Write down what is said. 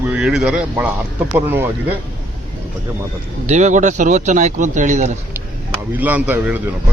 ಹೇಳಿದ್ದಾರೆ, ಬಹಳ ಅರ್ಥಪೂರ್ಣವಾಗಿದೆ. ಅದ್ರ ಬಗ್ಗೆ ಮಾತಾಡ್ತೀವಿ. ದೇವೇಗೌಡರ ಸರ್ವೋಚ್ಚ ನಾಯಕರು ಅಂತ ಹೇಳಿದ್ದಾರೆ. ನಾವಿಲ್ಲ ಅಂತ ಹೇಳಿದ್ವಿನಪ್ಪ.